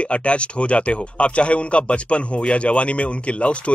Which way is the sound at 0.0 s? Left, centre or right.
Left.